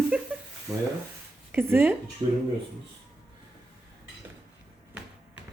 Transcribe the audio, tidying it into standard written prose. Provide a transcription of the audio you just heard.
Maya. Kızım. Hiç görünmüyorsunuz.